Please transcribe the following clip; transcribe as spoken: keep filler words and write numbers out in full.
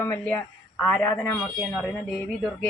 വലിയ ആരാധനാമൂർത്തി എന്ന് പറയുന്നത് ദേവി ദുർഗ.